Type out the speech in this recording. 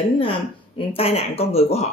Đến tai nạn con người của họ.